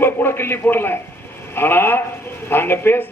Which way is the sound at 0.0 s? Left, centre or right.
Left.